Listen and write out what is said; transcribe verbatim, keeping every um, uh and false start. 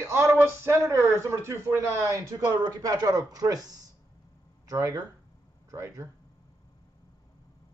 Ottawa Senators, number two forty-nine, two-color rookie patch auto, Chris Driedger. Driedger.